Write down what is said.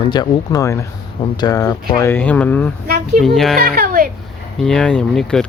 มันจะอุกหน่อยนะ ผมจะปล่อยให้มัน น้ำขี้ มีหญ้า เว้ย มีหญ้าอย่างนี้เกิด